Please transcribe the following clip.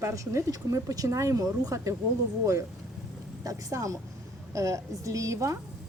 Першу ниточку ми починаємо рухати головою. Так само зліва.